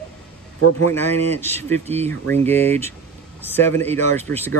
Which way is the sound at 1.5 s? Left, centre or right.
Centre.